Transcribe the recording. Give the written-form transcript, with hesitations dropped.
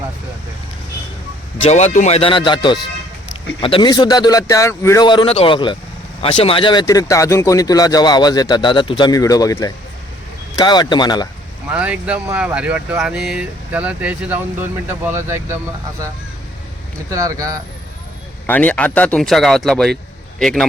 असं जाते. जेव्हा तू मैदानात जातोस, आता मी सुद्धा तुला त्या व्हिडिओवरूनच ओळखलं. असे माझ्या व्यतिरिक्त अजून कोणी तुला जेव्हा आवाज देतात, दादा तुझा मी व्हिडिओ बघितलाय, काय वाटतं मनाला? मला एकदम भारी वाटतो आणि त्याला त्याशी जाऊन 2 मिनटं बोलायचा एकदम असा मित्रासारखा. आणि आता तुमच्या गावातला बैल एक नंबर.